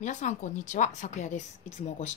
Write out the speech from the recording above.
皆さんこんにちは、さくやです。いつもご視